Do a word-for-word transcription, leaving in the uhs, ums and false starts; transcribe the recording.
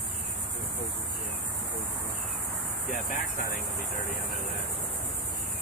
Yeah, hold it, yeah, hold it in. Yeah, backside ain't gonna be dirty, I know that.